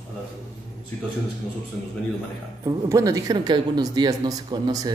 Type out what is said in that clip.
situaciones que nosotros hemos venido manejando. Bueno, dijeron que algunos días no se